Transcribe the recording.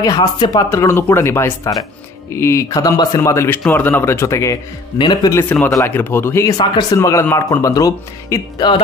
ಹಾಸ್ಯ ಪಾತ್ರಗಳನ್ನು ಕೂಡ ನಿಭಾಯಿಸ್ತಾರೆ. ಈ ಕದಂಬ ಸಿನಿಮಾದಲ್ಲಿ ವಿಷ್ಣುವರ್ಧನ್ ಅವರ ಜೊತೆಗೆ, ನೆನಪಿರ್ಲಿ ಸಿನಿಮಾದಲ್ಲಾಗಿರ್ಬೋದು, ಹೀಗೆ ಸಾಕಷ್ಟು ಸಿನಿಮಾಗಳನ್ನು ಮಾಡ್ಕೊಂಡು ಬಂದರು.